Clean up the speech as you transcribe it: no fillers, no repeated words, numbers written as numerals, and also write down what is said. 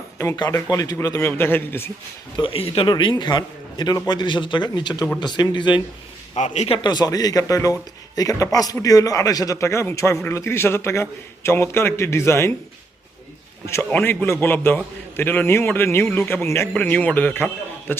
এবং কাঠের কোয়ালিটিগুলো তো আমি দেখাই দিতেছি। তো এটা হলো রিং খাট, এটা হলো 35,000 টাকা, নিচেরটা উপরটা সেম ডিজাইন। আর এই খাটটা, সরি, এই খাটটা 5 ফুটি হলো 28,000 টাকা এবং 6 ফুট হলো 30,000 টাকা। চমৎকার একটি ডিজাইন, অনেকগুলো গোলাপ দেওয়া। তো এটা হলো নিউ মডেলের নিউ লুক এবং একবারে নিউ মডেলের খাট। তো।